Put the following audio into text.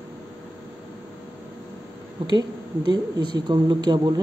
Okay, इसी को हम लोग क्या बोल रहे हैं?